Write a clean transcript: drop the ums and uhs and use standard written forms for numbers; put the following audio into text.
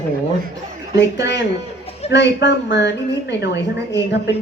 โห เลยแกล้งไล่ปล้ำมานิดๆหน่อยๆเท่านั้นเองถ้าเป็น